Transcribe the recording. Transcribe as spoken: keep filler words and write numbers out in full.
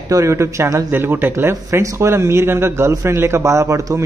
To our YouTube channel Telugu Tech Life. Friends, ఒకవేళ మీరు కనుక గర్ల్ ఫ్రెండ్ లేక బాధపడుతూ.